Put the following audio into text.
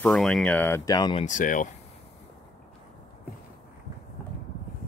Furling downwind sail.